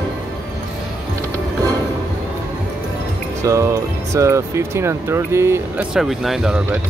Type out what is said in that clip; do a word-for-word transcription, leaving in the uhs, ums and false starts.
So it's a fifteen and thirty. Let's try with nine dollar bet.